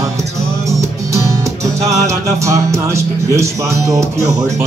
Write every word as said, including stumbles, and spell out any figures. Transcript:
Total an der Fahrt, na, ich bin gespannt, ob hier heute was.